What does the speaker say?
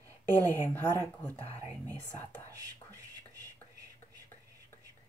Elehem harakotare mesatash kush kush kush kush kush.